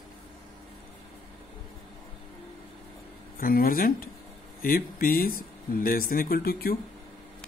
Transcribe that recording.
Convergent if P is less than equal to Q.